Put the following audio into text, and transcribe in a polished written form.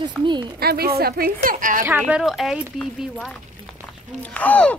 Just me. Abby, stop being so Abby. Capital A B B Y.